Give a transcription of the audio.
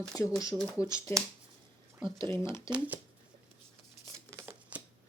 Цього, що ви хочете отримати.